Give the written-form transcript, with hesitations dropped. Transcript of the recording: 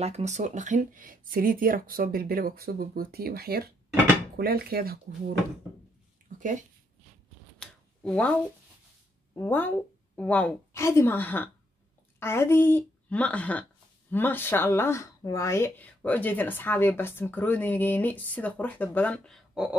Laakiin ma soo dhaqin, saliid yara kusoo bilbilay, waa kusoo bobootiyey wax yar, kuleelkeeda ha ku huuro. Okay, wow wow wow, caadi ma aha, caadi ma aha, maasha Allah waaye. Waa ujeedin asxaabay, baasta makaroonigeeni sida quruxda badan oo.